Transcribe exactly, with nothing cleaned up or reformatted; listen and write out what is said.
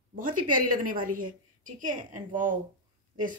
बहुत ही प्यारी लगने वाली है, ठीक है। And wow this.